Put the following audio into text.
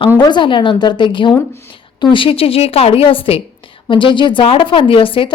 आंघोळ झाल्यानंतर ते घेऊन तुळशीची जी काडी असते, म्हणजे जी जाड फांदी असते.